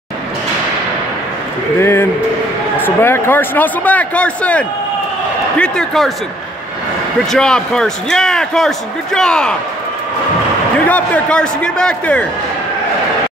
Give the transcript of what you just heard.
Keep it in. Hustle back, Carson. Hustle back, Carson. Get there, Carson. Good job, Carson. Yeah, Carson. Good job. Get up there, Carson. Get back there.